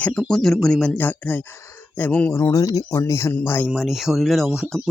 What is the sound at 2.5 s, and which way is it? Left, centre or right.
Speech, left.